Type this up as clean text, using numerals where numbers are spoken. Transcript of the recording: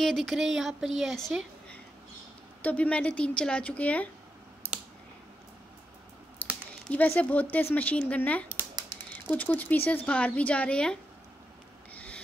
ये दिख रहे हैं यहाँ पर ये ऐसे। तो अभी मैंने 3 चला चुके हैं। ये वैसे बहुत तेज़ मशीन गन है, कुछ कुछ पीसेस बाहर भी जा रहे हैं।